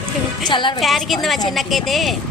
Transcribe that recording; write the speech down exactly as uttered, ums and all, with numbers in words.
చల్లార fan కింద మా చిన్నక్కైతే.